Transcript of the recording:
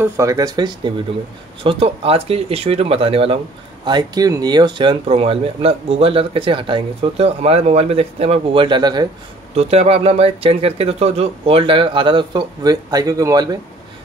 स्वागत है इस नई वीडियो में। दोस्तों आज की इस वीडियो में बताने वाला हूँ iQOO Neo 7 Pro mobile में अपना गूगल डायलर कैसे हटाएंगे। दोस्तों हमारे मोबाइल में देखते हैं हमारा गूगल डायलर है। दोस्तों यहाँ पर अपना मैं चेंज करके दोस्तों जो ओल्ड डायलर आता था दोस्तों वे iQOO के मोबाइल में।